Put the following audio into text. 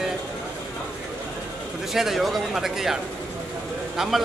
പ്രതിഷേധ യോഗവും നടക്കുകയാണ്. നമ്മൾ.